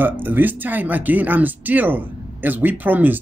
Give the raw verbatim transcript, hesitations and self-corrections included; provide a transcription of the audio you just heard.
Uh, this time again, I'm still, as we promised.